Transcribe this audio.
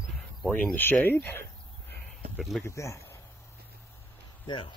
or in the shade. But look at that. Now,